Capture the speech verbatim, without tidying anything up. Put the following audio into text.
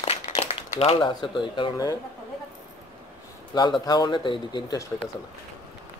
লালটা আছে তো এই কারণে লালটা থাওয়ানে তো এইদিকে ইন্টারেস্ট হইতেছে না।